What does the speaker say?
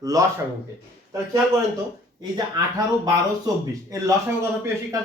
লসাগুকে। তাহলে খেয়াল করেন তো, এই যে 18, 12, 24 এর লসাগু কত প্রিয় শিক্ষার্থী?